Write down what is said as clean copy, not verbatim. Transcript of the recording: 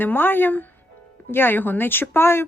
Немає. Я його не чіпаю.